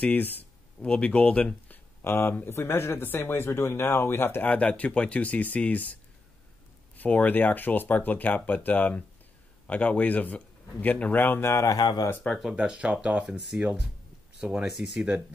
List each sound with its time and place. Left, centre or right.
0.0 s speech: left
2.0 s speech: left
7.0 s speech: centre
11.7 s speech: left
12.1 s speech: centre
12.4 s speech: centre